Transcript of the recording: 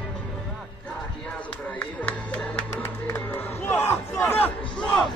Так, я з України, це.